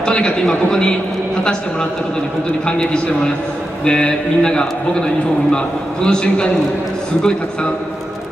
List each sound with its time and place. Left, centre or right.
0.0 s a man's voice: centre
2.6 s a man's voice: centre
6.0 s a man's voice: centre